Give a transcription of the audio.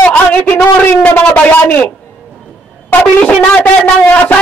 Ang itinuring na mga bayani. Pabilisin natin ang